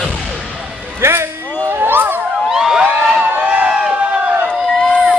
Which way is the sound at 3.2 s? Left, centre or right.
Right.